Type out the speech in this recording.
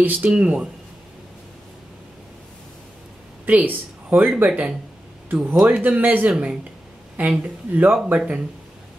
Testing mode. Press hold button to hold the measurement and lock button.